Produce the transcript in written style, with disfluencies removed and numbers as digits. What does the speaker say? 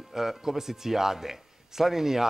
Kobasici Ade, Slavini.